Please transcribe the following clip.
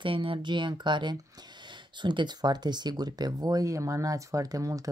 Energie în care sunteți foarte siguri pe voi, emanați foarte multă.